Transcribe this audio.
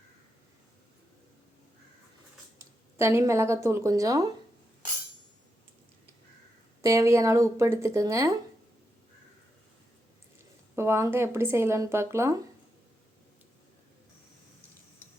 தனி மிளகாத்தூள் கொஞ்சம், தேவையான அளவு உப்பு எடுத்துக்கோங்க. இப்போ வாங்க எப்படி செய்யலான்னு பார்க்கலாம்.